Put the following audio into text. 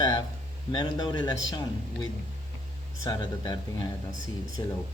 Meron daw relasyon with Sara Duterte nga itong si Lopez.